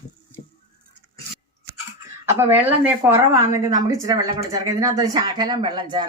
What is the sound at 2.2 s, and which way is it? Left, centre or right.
A woman's voice, centre.